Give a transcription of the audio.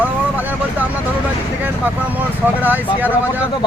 বড় বড় বাজার বলতে আপনার ধরুন থেকে বাঁকুড়া মোড়, সগড়াই, শিয়ারা বাজার।